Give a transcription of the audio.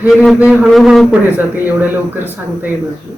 हे निर्णय हळूहळू पुढे जातील, एवढ्या लवकर सांगता येणार नाही.